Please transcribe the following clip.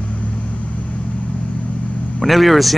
Whenever you ever seen